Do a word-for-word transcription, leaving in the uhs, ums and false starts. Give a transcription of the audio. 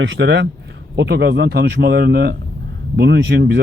Kardeşlere otogazdan tanışmalarını, bunun için bize